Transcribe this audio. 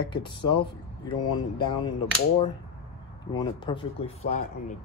Deck itself, you don't want it down in the bore. You want it perfectly flat on the